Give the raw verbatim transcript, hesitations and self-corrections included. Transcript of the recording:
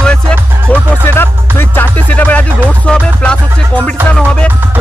রয়েছে, four four set up. তো এই চারটে সেট আপের আজকে রোড শো হবে, প্লাস হচ্ছে কম্পিটিশনও হবে। তো।